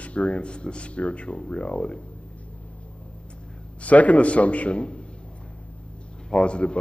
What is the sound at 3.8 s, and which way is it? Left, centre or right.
A man's voice, left.